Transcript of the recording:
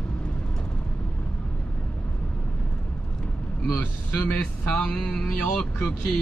娘さんよく聞